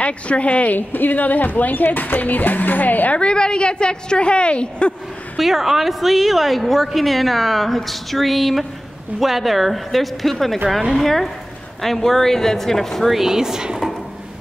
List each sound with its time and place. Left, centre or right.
0.0 s speech: left
0.7 s speech: left
3.2 s a woman's voice: left
5.4 s a woman's voice: centre
13.1 s speech: centre